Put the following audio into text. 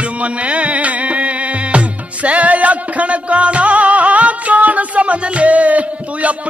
मने। से अखण काना कौन समझ ले तू।